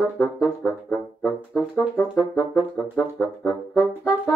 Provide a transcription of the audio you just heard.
(no speech)